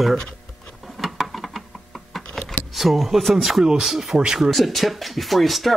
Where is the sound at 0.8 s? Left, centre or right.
Centre.